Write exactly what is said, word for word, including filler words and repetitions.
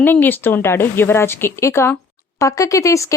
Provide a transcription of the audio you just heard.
Warning ఇస్తూ ఉంటాడు యువరాజ్కి. ఇక పక్కకి తీసుకె.